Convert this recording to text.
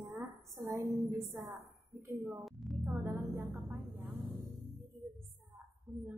Selain bisa bikin glow, tapi kalau dalam jangka panjang dia juga bisa menghilangkan.